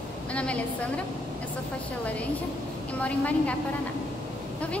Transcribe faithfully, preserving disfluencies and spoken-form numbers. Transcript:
Meu nome é Alessandra, eu sou faixa laranja e moro em Maringá, Paraná. Eu vim